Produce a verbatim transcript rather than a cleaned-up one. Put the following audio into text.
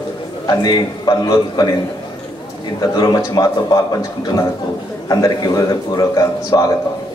అన్ని పనులు వదులుకొని ఇంత దూరం వచ్చి మాతో పాల్పంచుకుంటున్నందుకు అందరికీ హృదయపూర్వక స్వాగతం.